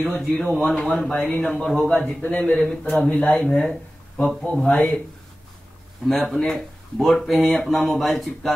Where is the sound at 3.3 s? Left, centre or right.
Left.